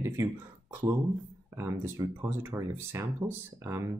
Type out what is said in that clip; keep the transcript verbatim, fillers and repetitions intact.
If you clone um, this repository of samples, um,